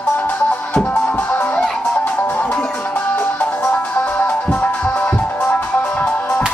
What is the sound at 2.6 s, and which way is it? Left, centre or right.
Music, left.